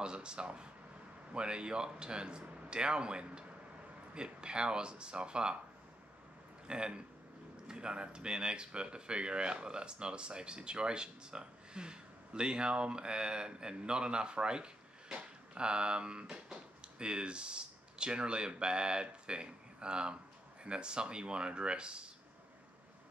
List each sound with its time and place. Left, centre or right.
0.0 s speech: centre
6.7 s speech: centre